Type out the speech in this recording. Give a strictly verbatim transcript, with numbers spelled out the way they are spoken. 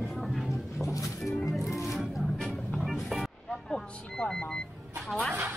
要破七块吗？好啊。